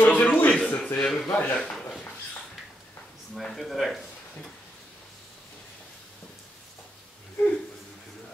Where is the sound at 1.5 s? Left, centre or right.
Centre.